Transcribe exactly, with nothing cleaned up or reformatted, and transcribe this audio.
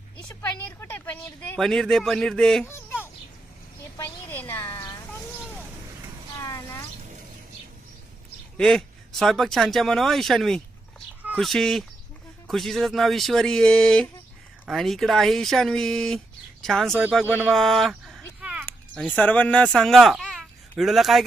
Issue, paneer कुठे? पनीर दे. पनीर दे, पनीर दे. हे पनीर आहे ना? हा ना. ए, स्वयंपाक छान छान बनवा. ईशान्वी, खुशी, खुशीचंच नाव ईश्वरी आहे आणि इकडं आहे ईशान्वी. छान स्वयंपाक बनवा आणि सर्वांना सांगा व्हिडिओला काय.